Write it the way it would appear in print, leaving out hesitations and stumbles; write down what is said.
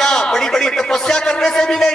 बड़ी बड़ी तपस्या करने से भी नहीं।